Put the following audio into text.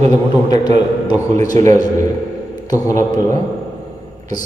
আপনাদের মোটামুটি একটা দখলে চলে আসবে, তখন আপনারা একটা।